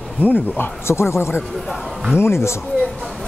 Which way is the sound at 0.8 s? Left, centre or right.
Left.